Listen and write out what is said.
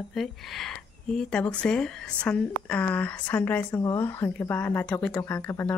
Tabuk se sunrise wngo, hwnkhe ba naithogwi tongkha, hwnkhe ba.